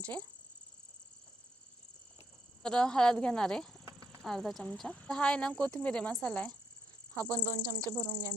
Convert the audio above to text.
तर हळद घेणार आहे अर्धा चमचा. हा आहे ना कोथिंबीर मसाला आहे, हा पण 2 चमचे भरून घेणार.